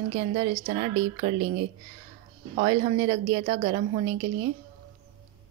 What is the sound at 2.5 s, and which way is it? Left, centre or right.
A woman's voice, right.